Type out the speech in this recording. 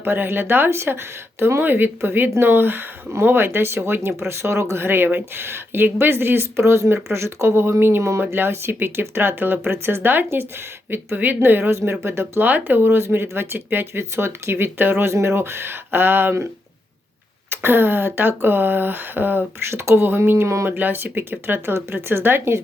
Переглядався, тому, відповідно, мова йде сьогодні про 40 гривень. Якби зріс розмір прожиткового мінімуму для осіб, які втратили працездатність, відповідно, і розмір би доплати у розмірі 25% від розміру прожиткового мінімуму для осіб, які втратили працездатність.